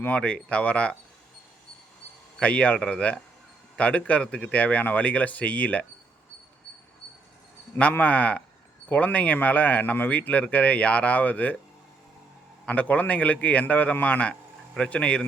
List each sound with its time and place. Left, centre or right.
0.0 s speech: centre
2.4 s speech: centre
7.8 s speech: centre
12.6 s speech: centre